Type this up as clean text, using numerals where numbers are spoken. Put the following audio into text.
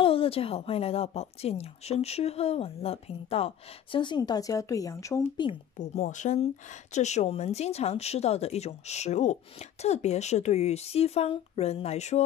Hello，大家好，欢迎来到保健养生吃喝玩乐频道。相信大家对洋葱并不陌生，这是我们经常吃到的一种食物，特别是对于西方人来说。